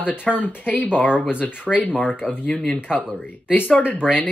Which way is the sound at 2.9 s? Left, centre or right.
Right.